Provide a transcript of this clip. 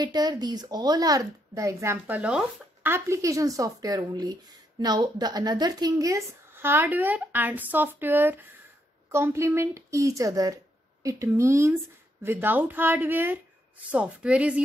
These all are the example of application software only. Now the another thing is hardware and software complement each other. It means without hardware, software is